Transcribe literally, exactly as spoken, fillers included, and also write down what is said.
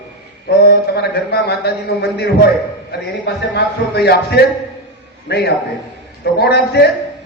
તો તમારા ઘરમાં માતાજીનું મંદિર હોય અને એની પાસે માગશો તો એ આપશે? નહીં આપે. તો કોણ આપશે?